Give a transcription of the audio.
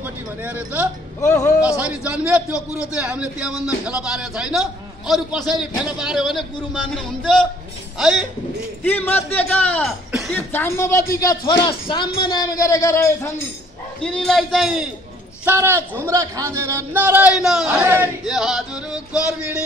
भनेर रहेछ। कसरी जन्मे त्यो कुरो चाहिँ हामीले त्यहाँभन्दा फेला पारेको छैन। अरू कसैले फेला पार्यो भने गुरु मान्नुहुन्थ्यो है। ती मध्येका ती जाम्बवतीका छोरा साम्ब नाम गरेका रहेछन्। तिनीलाई चाहिँ सारा झुम्रा खाँदेर नारायण ए हजुर गर्भिणी।